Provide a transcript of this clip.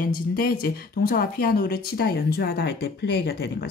ing인데 이제 동사가 피아노를 치다, 연주하다 할 때 play가 되는 거죠.